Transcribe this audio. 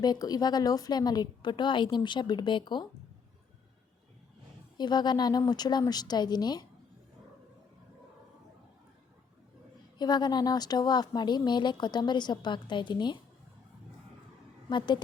ಬೇಕು. ಇವಾಗ ಲೋ ಫ್ಲೇಮಲ್ಲಿ ಇಟ್ಬಿಟ್ಟು 5 ನಿಮಿಷ ಬಿಡಬೇಕು. ಇವಾಗ ನಾನು ಮುಚ್ಚಳ ಮುಚ್ತಾ ಇದ್ದೀನಿ. ಇವಾಗ ನಾನು ಸ್ಟವ್ ಆಫ್ ಮಾಡಿ ಮೇಲೆ ಕೊತ್ತಂಬರಿ ಸೊಪ್ಪು ಹಾಕ್ತಾಯಿದ್ದೀನಿ. ಮತ್ತು.